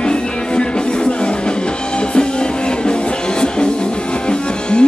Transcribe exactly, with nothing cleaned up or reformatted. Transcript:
You could get down,